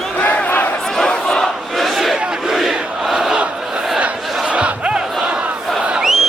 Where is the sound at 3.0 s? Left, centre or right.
Centre.